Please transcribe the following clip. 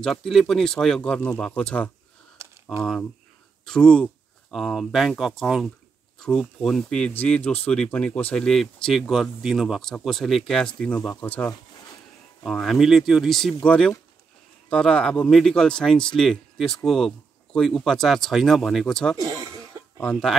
जतिले पनि सहयोग गर्नुभएको छ through bank account, through phone pay, जे जसरी पनि कसैले चेक गरिदिनु भएको छ, कसैले क्यास दिनुभएको छ, हामीले त्यो रिसिभ गऱ्यौँ। तर अब मेडिकल साइन्सले त्यसको कोही उपचार छैन भनेको छ। अन्त।